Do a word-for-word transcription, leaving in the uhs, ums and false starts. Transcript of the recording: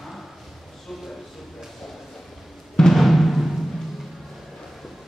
Super, super, super.